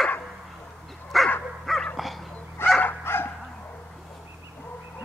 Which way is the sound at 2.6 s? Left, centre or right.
Left.